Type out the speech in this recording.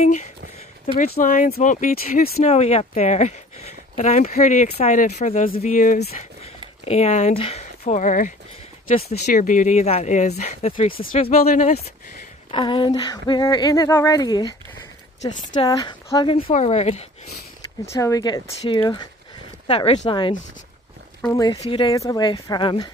The ridge lines won't be too snowy up there, but I'm pretty excited for those views and for just the sheer beauty that is the Three Sisters Wilderness. And we're in it already, just plugging forward until we get to that ridgeline, only a few days away from.